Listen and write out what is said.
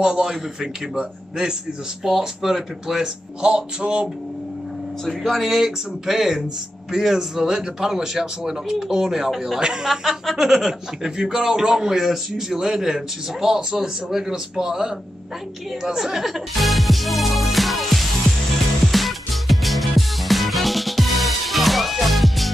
What a lot of you be thinking, but this is a sports therapy place, hot tub. So if you've got any aches and pains, beers, the lady, apparently she absolutely knocks pony out of your life. If you've got out wrong with her, she's your lady and she supports us, so we're going to support her. Thank you. That's it.